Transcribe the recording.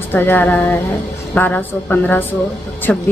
जा रहा है 1200, 1500, 26।